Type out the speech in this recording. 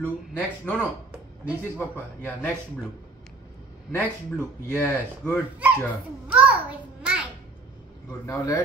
Blue. Next. No, no. This is Papa. Yeah, next blue. Next blue. Yes, good job. Blue is mine. Good. Now let.